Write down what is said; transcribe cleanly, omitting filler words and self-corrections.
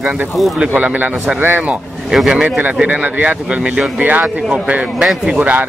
Grande pubblico, la Milano Sanremo e ovviamente la Tirreno Adriatico è il miglior viatico per ben figurare.